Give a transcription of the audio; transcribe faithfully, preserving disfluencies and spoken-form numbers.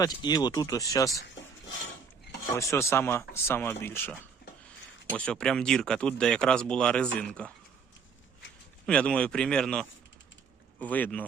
І отут ось зараз ось ось сама, сама більша. Ось о, прям дірка, тут, де якраз була резинка. Ну, я думаю, примерно видно.